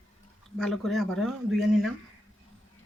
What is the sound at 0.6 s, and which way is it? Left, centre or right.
Speech, centre.